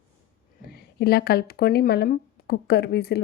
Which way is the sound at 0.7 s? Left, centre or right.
Left.